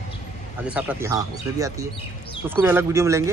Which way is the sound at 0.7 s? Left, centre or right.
Centre.